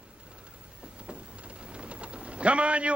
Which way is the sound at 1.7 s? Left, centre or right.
Right.